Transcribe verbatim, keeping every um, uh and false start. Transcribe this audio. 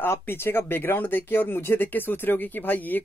आप पीछे का बैकग्राउंड देख के और मुझे देख के सोच रहे होगे कि भाई ये।